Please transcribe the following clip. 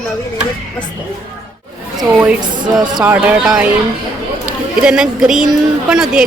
नवीन आहे, मस्त. So it's starter time. इथे ना ग्रीन पण होती.